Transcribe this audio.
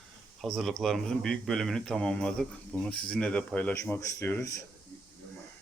Hazırlıklarımızın büyük bölümünü tamamladık. Bunu sizinle de paylaşmak istiyoruz.